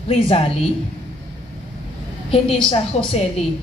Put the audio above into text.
Rizali? Hindi siya Joseli.